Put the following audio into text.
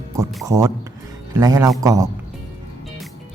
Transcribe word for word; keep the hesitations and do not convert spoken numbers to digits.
กดโค้ด และให้เรากรอก